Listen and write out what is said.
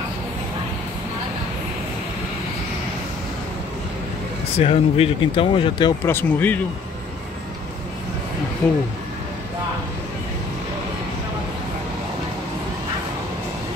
Encerrando o vídeo aqui então hoje, até o próximo vídeo. Vou.